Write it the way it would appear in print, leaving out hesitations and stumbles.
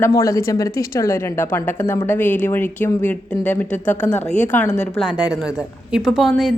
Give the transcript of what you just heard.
നമ്മുടെ മുളക് ചെമ്പരത്തി ഇഷ്ടമുള്ളവരുണ്ടോ? പണ്ടൊക്കെ നമ്മുടെ വേലി വഴിക്കും വീട്ടിന്റെ മുറ്റത്തൊക്കെ നിറയെ കാണുന്നൊരു പ്ലാന്റ് ആയിരുന്നു ഇത്. ഇപ്പോൾ പോകുന്ന.